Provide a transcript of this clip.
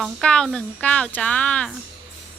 2919 จ้า